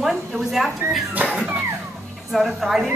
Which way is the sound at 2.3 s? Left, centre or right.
Centre.